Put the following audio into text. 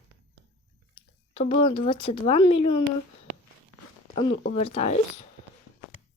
То було 22 мільйона. А ну, обертаюсь.